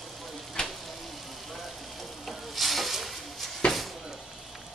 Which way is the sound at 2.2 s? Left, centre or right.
Centre.